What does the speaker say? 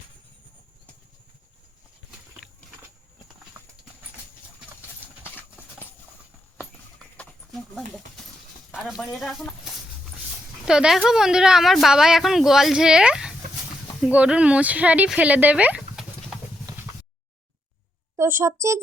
তো দেখো বন্ধুরা, আমার বাবা এখন গোয়াল ঝেড়ে গরুর মশারি ফেলে দেবে। তো সবচেয়ে।